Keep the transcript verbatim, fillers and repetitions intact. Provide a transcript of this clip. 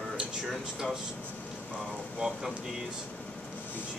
Insurance costs, uh, Walt Companies, Gucci.